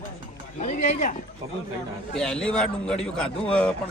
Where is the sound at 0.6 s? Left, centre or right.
Left.